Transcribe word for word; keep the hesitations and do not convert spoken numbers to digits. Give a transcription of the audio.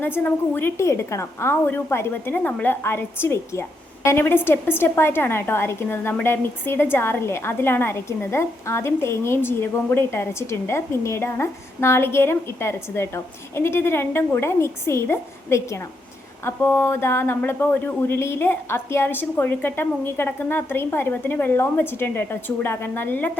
എന്ന് വെച്ചാൽ നമുക്ക് ഉരുട്ടിയെടുക്കണം. ആ ഒരു പരുവത്തിന് നമ്മൾ അരച്ച് വെക്കുക. ഞാനിവിടെ സ്റ്റെപ്പ് സ്റ്റെപ്പായിട്ടാണ് കേട്ടോ അരയ്ക്കുന്നത്. നമ്മുടെ മിക്സിയുടെ ജാറില്ലേ, അതിലാണ് അരയ്ക്കുന്നത്. ആദ്യം തേങ്ങയും ജീരകവും കൂടെ ഇട്ട് അരച്ചിട്ടുണ്ട്. പിന്നീടാണ് നാളികേരം ഇട്ടരച്ചത് കേട്ടോ. എന്നിട്ട് ഇത് രണ്ടും കൂടെ മിക്സ് ചെയ്ത് വെക്കണം. അപ്പോൾ ദാ നമ്മളിപ്പോൾ ഒരു ഉരുളിയിൽ അത്യാവശ്യം കൊഴുക്കട്ട മുങ്ങിക്കിടക്കുന്ന അത്രയും പരുവത്തിന് വെള്ളവും വെച്ചിട്ടുണ്ട് കേട്ടോ ചൂടാക്കാൻ. നല്ല.